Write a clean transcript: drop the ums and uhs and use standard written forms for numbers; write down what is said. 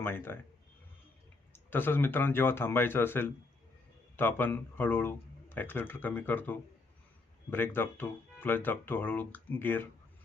माहीत आहे. तसंच मित्रांनो, जेव्हा थांबायचं असेल तर आपण हळूहळू ॲक्सिलेटर कमी करतो, ब्रेक दाबतो, क्लच दाबतो, हळूहळू गेअर.